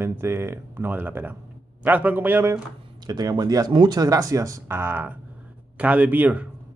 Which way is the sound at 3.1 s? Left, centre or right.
Right.